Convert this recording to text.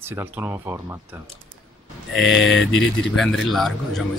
Dal tuo nuovo format? Direi di riprendere il largo, diciamo.